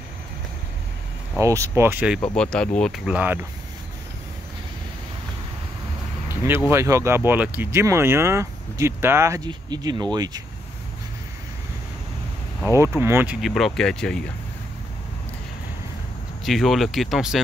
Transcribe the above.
Olha os postes aí pra botar do outro lado. Que nego vai jogar bola aqui de manhã, de tarde e de noite. Ó, outro monte de broquete aí, ó. Tijolo aqui estão sendo